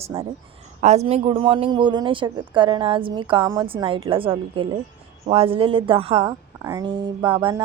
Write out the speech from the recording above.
असणार आहे. आज मी गुड मॉर्निंग बोलू नाही शकत, कारण आज मी कामच नाईटला चालू केले. वाजलेले 10 आणि बाबांना.